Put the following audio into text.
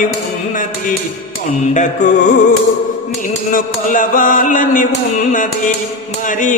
ఉన్నది కొండకు, నిన్ను కొలవాలని ఉన్నది మరి.